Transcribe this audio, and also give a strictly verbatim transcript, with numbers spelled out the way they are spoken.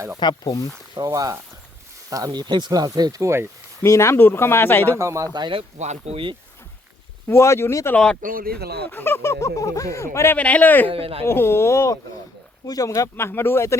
หรอก ครับผม เพราะว่า ตามีแผงโซลาร์เซลล์ช่วย มีน้ำดูดเข้ามาใส่ทุก เข้ามาใส่แล้วหว่านปุ๋ย วัวอยู่นี่ตลอด โลนี้ตลอด ไม่ได้ไปไหนเลย ไม่ไปไหน โอ้โห ตลอดเนี่ย ผู้ชมครับมามาดูไอ้ตัว